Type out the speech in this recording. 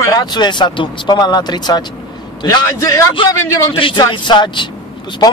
Pracuje sa tu, spomal na 30. Ja viem, kde mám 30. 40.